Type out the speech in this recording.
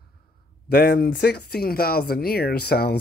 Then 16,000 years sounds